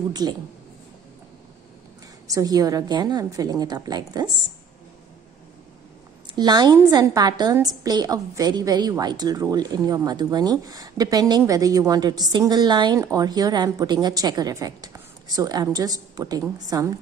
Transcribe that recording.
Doodling. So here again, I'm filling it up like this. Lines and patterns play a very, very vital role in your Madhubani, depending whether you want it single line or here I'm putting a checker effect. So I'm just putting some